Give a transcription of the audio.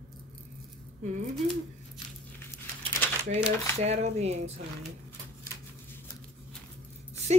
Straight up shadow beings, honey. See.